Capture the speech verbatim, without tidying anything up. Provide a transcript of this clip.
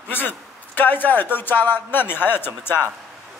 不是，该扎的都扎了，那你还要怎么扎？